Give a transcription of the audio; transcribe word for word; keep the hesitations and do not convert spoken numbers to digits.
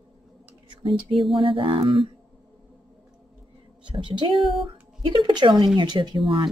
It's going to be one of them. So to do, you can put your own in here too if you want.